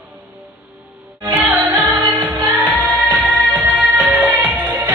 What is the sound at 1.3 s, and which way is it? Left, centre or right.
Music, right.